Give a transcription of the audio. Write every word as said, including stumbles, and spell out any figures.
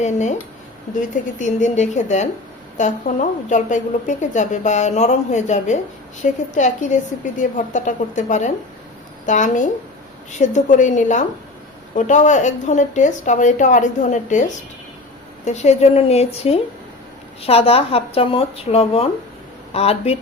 এনে দুই থেকে তিন দিন রেখে দেন, তখনও জলপাইগুলো পেকে যাবে বা নরম হয়ে যাবে। সেক্ষেত্রে একই রেসিপি দিয়ে ভর্তাটা করতে পারেন। তা আমি সেদ্ধ করেই নিলাম। ওটাও এক ধরনের টেস্ট, আবার এটাও আরেক ধরনের টেস্ট। তো সেই জন্য নিয়েছি সাদা হাফ চামচ লবণ আর বিট।